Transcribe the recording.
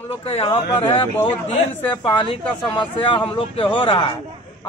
हम लोग के यहाँ पर है बहुत दिन से पानी का समस्या हम लोग के हो रहा है।